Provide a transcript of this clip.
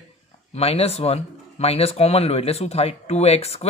Minus one, minus common લો એટલે શું થાય? Two x.